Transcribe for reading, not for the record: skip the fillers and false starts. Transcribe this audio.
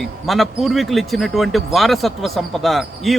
మన పూర్వీకులు ఇచ్చినటువంటి వారసత్వ సంపద. ఈ